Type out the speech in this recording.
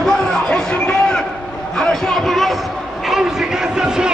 برع حسني مبارك على شعب مصر، عاوز يكذب شعب.